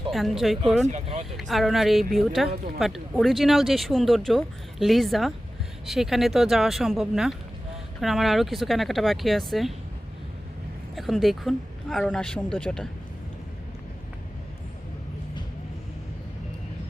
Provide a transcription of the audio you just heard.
Enjoy করুন আর ওনার এই ভিউটা। বাট অরিজিনাল যে সৌন্দর্য লিজা, সেখানে তো যাওয়া সম্ভব না, কারণ আমার আরও কিছু কেনাকাটা বাকি আছে। এখন দেখুন আর ওনার সৌন্দর্যটা।